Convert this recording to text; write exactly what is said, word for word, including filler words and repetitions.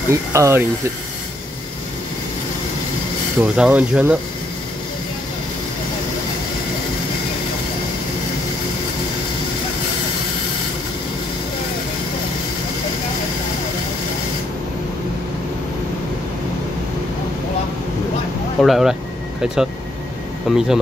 一二零四，九三二圈了。嗯，后来后来，开车，关闭车门。